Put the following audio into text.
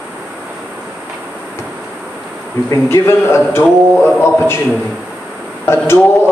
You've been given a door of opportunity. A door.